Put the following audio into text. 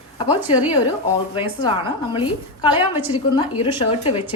അപ്പോൾ ചെറിയൊരു ഓർഗനൈസറാണ്. നമ്മൾ ഈ കളയാൻ വെച്ചിരിക്കുന്ന ഈ ഒരു ഷർട്ട് വെച്ച്.